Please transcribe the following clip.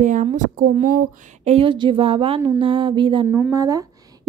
Veamos cómo ellos llevaban una vida nómada.